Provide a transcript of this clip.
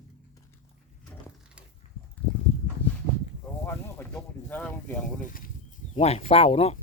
เพราะว่ามันก็จกไปถึงซะมันเสียงบ่เลย ห่วยฟ้าวเนาะ